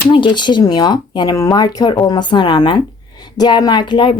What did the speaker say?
Geçirmiyor. Yani markör olmasına rağmen. Diğer markerlar.